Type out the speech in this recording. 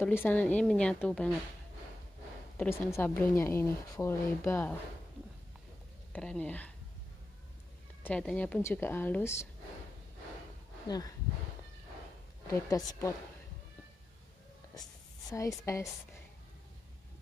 Tulisan ini menyatu banget. Tulisan sablonnya ini volleyball. Keren ya. Jahitannya pun juga halus. Nah, Record Sport size S.